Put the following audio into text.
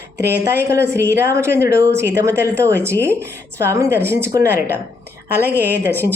త్రేతాయుగంలో శ్రీరామచంద్రుడు సీతమ్మ తల్లితో వచ్చి స్వామిని దర్శించుకున్నారట. అలాగే.